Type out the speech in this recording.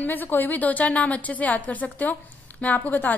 इनमें से कोई भी दो चार नाम अच्छे से याद कर सकते हो, मैं आपको बता।